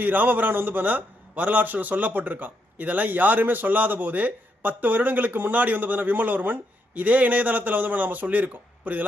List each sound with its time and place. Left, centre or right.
0.0 s a man's voice: right